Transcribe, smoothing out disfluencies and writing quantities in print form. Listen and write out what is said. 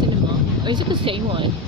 Cinema. Or is it the same one?